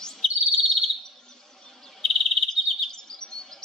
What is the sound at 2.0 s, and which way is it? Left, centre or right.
Insect, centre.